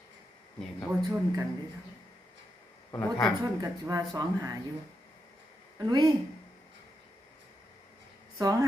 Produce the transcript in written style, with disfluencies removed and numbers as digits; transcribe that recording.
นี่ครับ บ่ชนกันเด้อ คนละทาง โอ้ แต่ชนกันสิว่า 25 อยู่ อนุ้ย 25